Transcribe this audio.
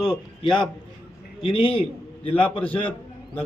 या तिन्ही जिल्हा परिषद.